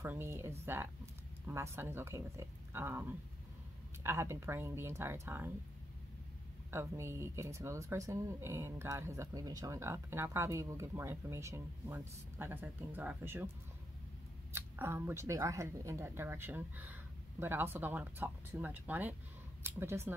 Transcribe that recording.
For me is that my son is okay with it. I have been praying the entire time of me getting to know this person, and God has definitely been showing up. And I probably will give more information once, like I said, things are official, which they are headed in that direction. But I also don't want to talk too much on it. But just know.